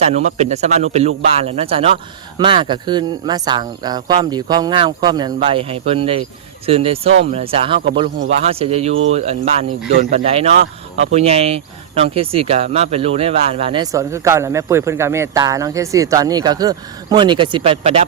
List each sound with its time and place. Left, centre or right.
0.3 s speech: right